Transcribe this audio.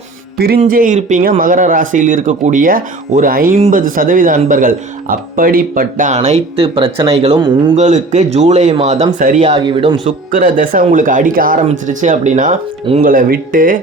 பிரிஞ்சே இருப்பீங்க மகர ராசியில் இருக்கக்கூடிய ஒரு 50% அன்பர்கள். அப்படிப்பட்ட அனைத்து பிரச்சனைகளும் உங்களுக்கு ஜூலை மாதம் சரியாகிவிடும். சுக்கிர தசை உங்களுக்கு அடிக்க ஆரம்பிச்சிருச்சு அப்படின்னா உங்களை விட்டு